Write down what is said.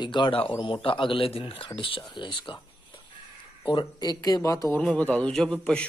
गाढ़ा और मोटा अगले दिन का डिस्चार्ज है इसका। और एक बात और मैं बता दूं, जब पशु।